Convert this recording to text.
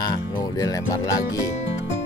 Nah, nu dia lempar lagi.